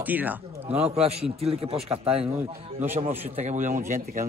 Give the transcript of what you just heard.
Non ho quella scintilla che può scattare, noi siamo una società che vogliamo gente che